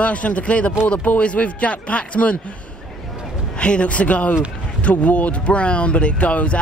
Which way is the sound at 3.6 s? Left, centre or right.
Left.